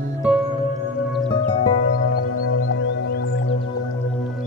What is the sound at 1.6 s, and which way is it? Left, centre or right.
Music, left.